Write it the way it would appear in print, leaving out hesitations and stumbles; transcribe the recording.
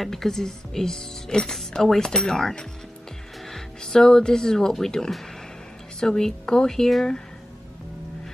Because it's a waste of yarn. So this is what we do. So we go here.